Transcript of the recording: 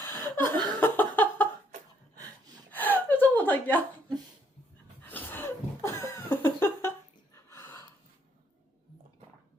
표정 봐, 자기야.